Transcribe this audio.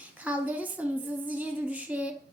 Kaldırırsanız hızlıca.